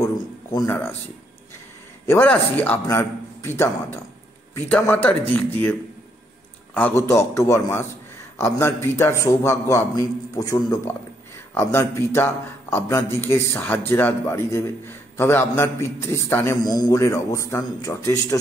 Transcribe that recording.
করুন কন্যা রাশি। এবার আসি আপনার পিতামাতা। পিতামাতার দিক দিয়ে আগত অক্টোবর মাস আপনার পিতার সৌভাগ্য আপনি প্রচণ্ড পাবেন। আপনার পিতা আপনার দিকে সাহায্যের হাত বাড়িয়ে দেবে। তবে আপনার পিতৃস্থানে মঙ্গলের অবস্থান যথেষ্ট।